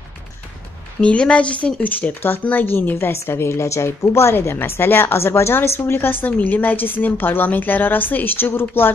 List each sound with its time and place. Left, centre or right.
1.0 s speech: centre; by 8.9 s left